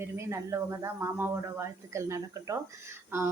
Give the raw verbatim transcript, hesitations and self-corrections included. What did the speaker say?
பேருமே நல்லவங்க தான். மாமாவோட வாழ்த்துக்கள் நடக்கட்டும்.